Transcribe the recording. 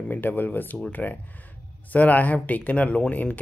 में डबल वसूल रहा है। Sir, I have taken a loan in.